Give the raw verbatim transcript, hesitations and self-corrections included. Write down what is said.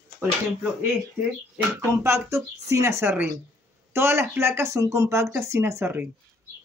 Por ejemplo, este es compacto sin aserrín. Todas las placas son compactas sin aserrín.